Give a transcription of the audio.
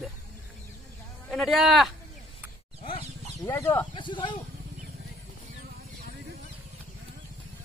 એ નડિયા, જો. શું થયું?